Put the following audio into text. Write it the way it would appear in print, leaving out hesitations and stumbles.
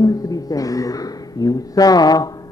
To be saying is, you saw.